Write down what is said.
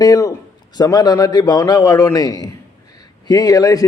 समाधानाची भावना वाढवणे ही LIC.